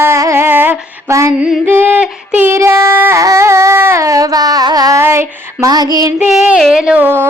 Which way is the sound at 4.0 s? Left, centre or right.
Right.